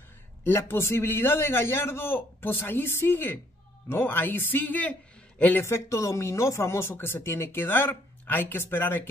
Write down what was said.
La posibilidad de Gallardo, pues ahí sigue, ¿no? Ahí sigue el efecto dominó famoso que se tiene que dar. Hay que esperar a que